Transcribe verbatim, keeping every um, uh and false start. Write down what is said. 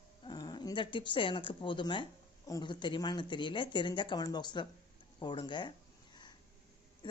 இந்த டிப்ஸ் எனக்கு போதுமே, உங்களுக்கு தெரியுமான்னு தெரியல. தெரிஞ்சால் கமெண்ட் பாக்ஸில் போடுங்க.